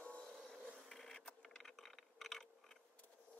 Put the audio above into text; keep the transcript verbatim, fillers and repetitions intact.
(no speech)